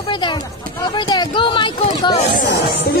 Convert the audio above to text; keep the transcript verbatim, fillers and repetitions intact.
Over there. Over there. Go, Michael, go.